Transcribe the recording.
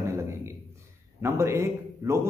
लगेंगे। नंबर 1, लोगों।